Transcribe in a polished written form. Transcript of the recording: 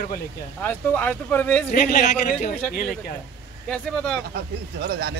को लेके आया। आज तो परवेज ट्रैक लगा के रखे हो। ये लेके आया। कैसे पता आपको? जाने।